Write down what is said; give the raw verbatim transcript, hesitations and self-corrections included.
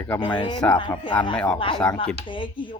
ก็ไม่ทราบครับอ่านไม่ออกภาษาอังกฤษ ទេគេយក។